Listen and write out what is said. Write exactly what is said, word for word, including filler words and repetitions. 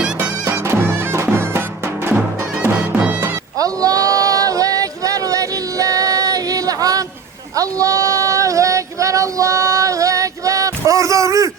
Allahu Ekber ve lillahil hamd. Allahu Ekber, Allahu Ekber. Erdemli.